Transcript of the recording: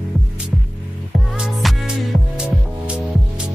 (no speech)